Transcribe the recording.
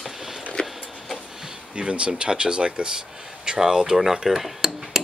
Even some touches like this trowel door knocker.